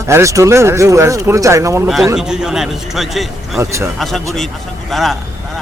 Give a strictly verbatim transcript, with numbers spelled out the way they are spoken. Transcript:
Arrest হলে কেউ arrest করেছে, আইন অমান্য করলে? কিছুজন অ্যারেস্ট হয়েছে। আচ্ছা। আশা করি তারা।